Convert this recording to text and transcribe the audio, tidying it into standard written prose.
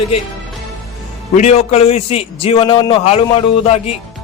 Video ಕಳುಹಿಸಿ ಜೀವನವನ್ನು ಹಾಳು ಮಾಡುವುದಾಗಿ.